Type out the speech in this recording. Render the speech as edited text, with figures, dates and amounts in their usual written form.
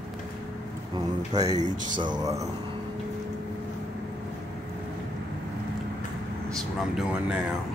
on the page. So that's what I'm doing now.